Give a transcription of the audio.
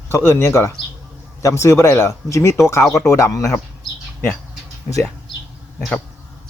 เขาเอิ้นเนี่ยก่อนล่ะ จำชื่อบ่ได้เหรอมันจะมีตัวขาวกับตัวดำนะครับ เนี่ยจังเสีย นะครับ